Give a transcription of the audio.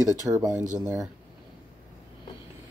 The turbines in there.